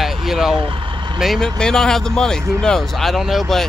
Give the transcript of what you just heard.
You know, may not have the money. Who knows? I don't know, but